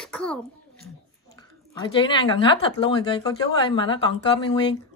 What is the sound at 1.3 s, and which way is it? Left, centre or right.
A woman's voice, centre.